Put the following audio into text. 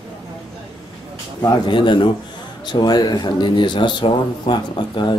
Com a venda não. Só vai indenizar só com a casa.